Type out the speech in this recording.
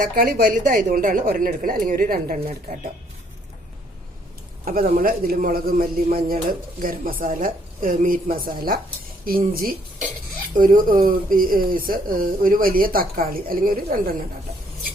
തക്കാളി വലുതായതുകൊണ്ടാണ് ഒരെണ്ണം എടുക്കണത്, അല്ലെങ്കിൽ ഒരു രണ്ടെണ്ണം എടുക്കാം കേട്ടോ. അപ്പോൾ നമ്മൾ ഇതിൽ മുളക്, മല്ലി, മഞ്ഞൾ, ഗരം മസാല, മീറ്റ് മസാല, ഇഞ്ചി, ഒരു പീസ്, ഒരു വലിയ തക്കാളി, അല്ലെങ്കിൽ ഒരു രണ്ടെണ്ണം കേട്ടോ.